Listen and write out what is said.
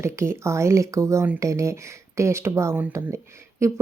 Oil ఎక్కువగా ఉంటేనే taste బాగుంటుంది. ఇప్పుడు.